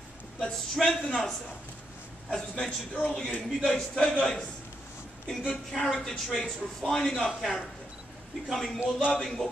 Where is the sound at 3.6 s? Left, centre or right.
Centre.